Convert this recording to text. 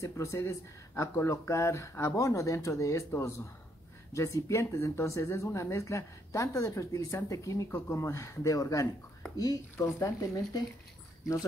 Se procede a colocar abono dentro de estos recipientes. Entonces es una mezcla tanto de fertilizante químico como de orgánico, y constantemente nosotros.